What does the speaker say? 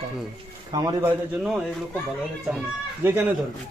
খামারি ভাইদের জন্য এগুলো খুব ভালো হবে, চামড়া যেখানে ধরবে।